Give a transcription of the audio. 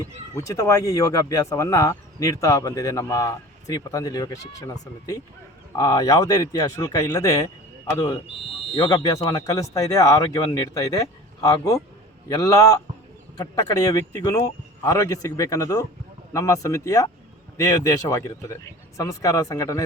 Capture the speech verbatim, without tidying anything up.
ಉಚಿತವಾಗಿ ಯೋಗಾಭ್ಯಾಸವನ್ನು ನೀಡ್ತಾ ಬಂದಿದೆ ನಮ್ಮ ಶ್ರೀ ಪತಂಜಲಿ ಯೋಗ ಶಿಕ್ಷಣ ಸಮಿತಿ. ಆ, ಯಾವುದೇ ರೀತಿಯ ಶುಲ್ಕ ಇಲ್ಲದೆ ಅದು ಯೋಗಾಭ್ಯಾಸವನ್ನು ಕಲಿಸ್ತಾ ಇದೆ, ಆರೋಗ್ಯವನ್ನು ನೀಡ್ತಾ ಇದೆ. ಹಾಗೂ ಎಲ್ಲ ಕಟ್ಟಕಡೆಯ ವ್ಯಕ್ತಿಗೂ ಆರೋಗ್ಯ ಸಿಗಬೇಕನ್ನೋದು ನಮ್ಮ ಸಮಿತಿಯ ಧ್ಯೇಯೋದ್ದೇಶವಾಗಿರುತ್ತದೆ. ಸಂಸ್ಕಾರ ಸಂಘಟನೆ.